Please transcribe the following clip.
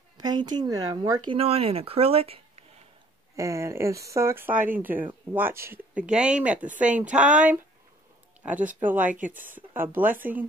Painting that I'm working on in acrylic. And it's so exciting to watch the game at the same time. I just feel like it's a blessing.